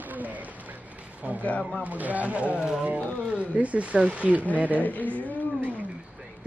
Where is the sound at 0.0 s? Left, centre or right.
Right.